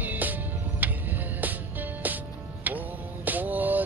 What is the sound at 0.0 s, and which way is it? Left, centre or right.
Music, right.